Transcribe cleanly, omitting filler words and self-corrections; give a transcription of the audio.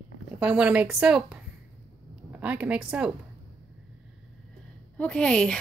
If I want to make soap, I can make soap. Okay.